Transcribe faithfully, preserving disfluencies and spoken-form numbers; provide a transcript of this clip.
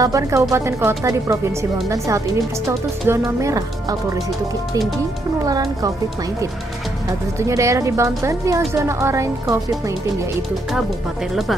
Delapan kabupaten kota di Provinsi Banten saat ini berstatus zona merah atau risiko tinggi penularan COVID sembilan belas. Satu-satunya daerah di Banten yang zona oranye COVID sembilan belas yaitu Kabupaten Lebak.